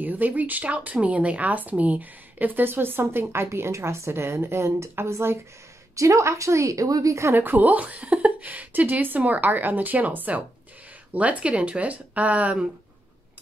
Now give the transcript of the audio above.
They reached out to me and they asked me if this was something I'd be interested in. And I was like, do you know, actually, it would be kind of cool to do some more art on the channel. So let's get into it.